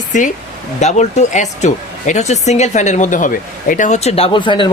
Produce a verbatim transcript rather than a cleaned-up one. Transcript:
C double two S two. এটা হচ্ছে single ফ্যানের মধ্যে হবে, এটা হচ্ছে ডাবল ফ্যানের।